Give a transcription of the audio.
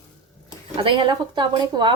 आता ह्याला फक्त आपण एक वाफ.